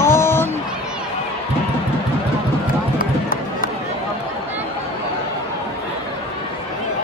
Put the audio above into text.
On.